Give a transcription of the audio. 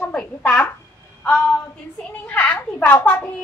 78. Tiến sĩ Ninh Hãng thì vào khoa thi.